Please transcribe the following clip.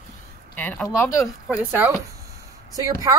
And I love to pour this out. So your power